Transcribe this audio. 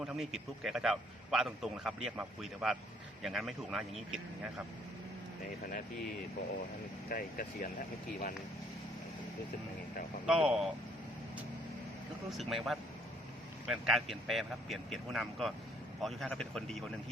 ทำนี่ผิดปุ๊บแกก็จะว่าตรงๆนะครับ เรียกมาคุยแต่ว่าอย่างนั้นไม่ถูกนะอย่างนี้ผิดอย่างเงี้ยครับ ในฐานะที่ผอท่านใกล้เกษียณแล้วไม่กี่วัน รู้สึกยังไงครับความ ก็ รู้สึกไหมว่า เป็นการเปลี่ยนแปลงครับเปลี่ยนผู้นำก็ผอ.ชูชาติก็เป็นคนดีคนหนึ่งที่